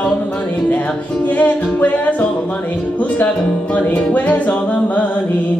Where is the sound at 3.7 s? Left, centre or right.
Centre.